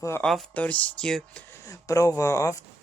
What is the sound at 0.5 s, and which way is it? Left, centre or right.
Speech, centre.